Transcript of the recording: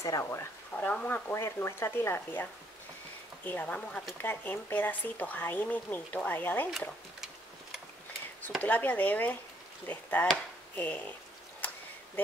Hacer ahora. Ahora vamos a coger nuestra tilapia y la vamos a picar en pedacitos ahí mismito, ahí adentro. Su tilapia debe de estar.